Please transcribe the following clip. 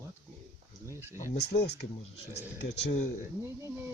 Матку, розумієш? А мисливське, може, щось таке, чи Ні.